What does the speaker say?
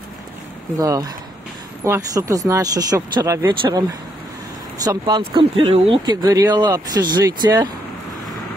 Да. Ой, что ты знаешь, еще вчера вечером в Шампанском переулке горело общежитие.